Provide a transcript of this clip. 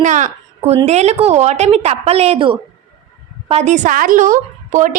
కుందేలుకు ఓటమి తప్పలేదు. 10 సార్లు పోటీ.